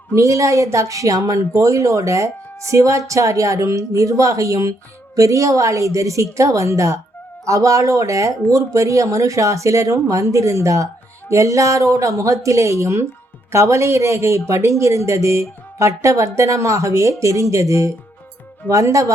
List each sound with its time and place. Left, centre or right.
0.1 s speech: right